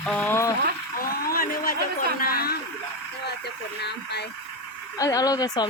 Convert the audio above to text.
อ๋อ อ๋อ นึกว่าจะขนน้ำ นึกว่าจะขนน้ำไป เอารถไปซ่อม